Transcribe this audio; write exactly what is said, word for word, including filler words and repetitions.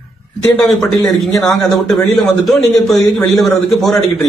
தீண்டாமை பட்டியல இருக்கீங்க, நாங்க அதை விட்டு வெளியில வந்துட்டோம், நீங்க இப்ப வெளியில வர்றதுக்கு போராடிக்கிட்டு.